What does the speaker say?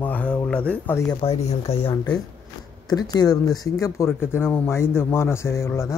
உள்ளது. அதிக பயணிகள் கையாண்டு. திருச்சியிலிருந்து சிங்கப்பூருக்கு தினமும் 5 விமான சேவைகள் உள்ளன.